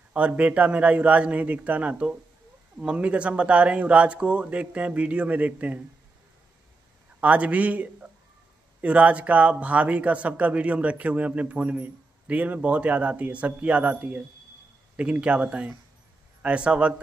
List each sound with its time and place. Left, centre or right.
0.1 s speech: centre
7.2 s speech: centre